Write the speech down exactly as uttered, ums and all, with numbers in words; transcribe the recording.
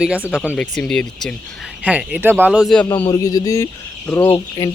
দিকে আছে তখন ভ্যাকসিন দিয়ে দিচ্ছেন। হ্যাঁ, এটা ভালো যে আপনার মুরগি যদি রোগ।